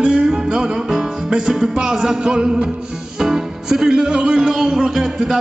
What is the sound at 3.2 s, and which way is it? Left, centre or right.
Speech, centre.